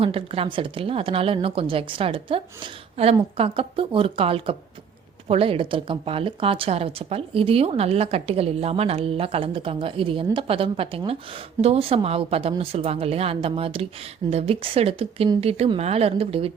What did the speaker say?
200 grams எடுத்துடலாம். அதனால் இன்னும் கொஞ்சம் எக்ஸ்ட்ரா எடுத்து அதை 3/4 கப்பு ஒரு 1/4 கப் போல் எடுத்திருக்கேன் பால், காய்ச்சி ஆற வச்ச பால். இதையும் நல்லா கட்டிகள் இல்லாமல் நல்லா கலந்துக்காங்க. இது எந்த பதம்னு பார்த்தீங்கன்னா தோசை மாவு பதம்னு சொல்லுவாங்க இல்லையா, அந்த மாதிரி. இந்த விக்ஸ் எடுத்து கிண்டிட்டு மேலேருந்து இப்படி.